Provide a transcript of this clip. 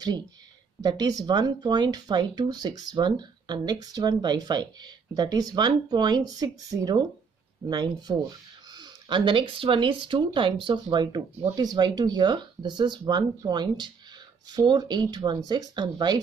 Y3, that is 1.5261, and next one Y5, that is 1.6094. And the next one is 2 times of Y2. What is Y2 here? This is 1.4816, and Y5